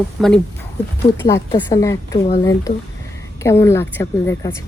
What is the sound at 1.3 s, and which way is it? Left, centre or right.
Speech, centre.